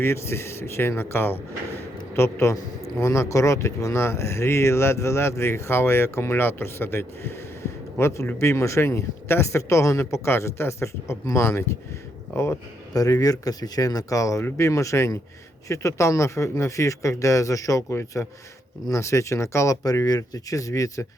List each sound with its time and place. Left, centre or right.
0.0 s speech: left
12.9 s speech: left